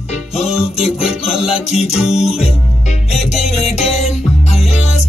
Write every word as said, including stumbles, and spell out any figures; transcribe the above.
Of the great Lucky Dube. Again, again, I ask.